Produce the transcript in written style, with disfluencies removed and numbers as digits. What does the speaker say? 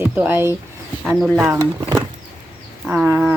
Ito ay ano lang,